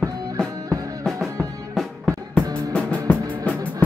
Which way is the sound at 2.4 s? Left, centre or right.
Centre.